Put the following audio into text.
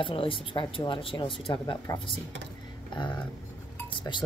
Definitely subscribe to a lot of channels who talk about prophecy, especially.